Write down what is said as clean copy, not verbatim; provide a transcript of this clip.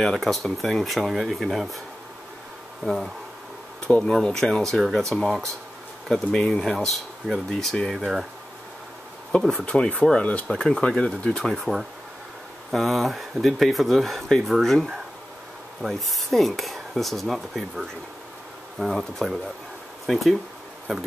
Got a custom thing showing that you can have 12 normal channels here. I've got some aux, got the main house, I got a DCA there. Hoping for 24 out of this, but I couldn't quite get it to do 24. I did pay for the paid version, but I think this is not the paid version. I'll have to play with that. Thank you. Have a good